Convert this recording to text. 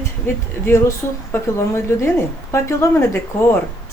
Від вірусу папіломи людини. Папіломи не декор.